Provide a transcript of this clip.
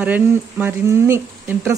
మరిన్ని ఇంట్రెస్ట్.